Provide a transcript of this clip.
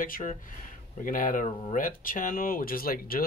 Picture. We're gonna add a red channel, which is like just